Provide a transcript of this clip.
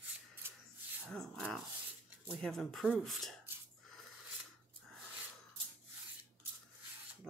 Oh, wow. We have improved.